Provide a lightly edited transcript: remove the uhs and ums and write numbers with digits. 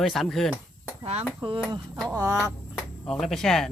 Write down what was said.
ไว้3 คืน 3 คืนเอาออก ออกแล้วไปแช่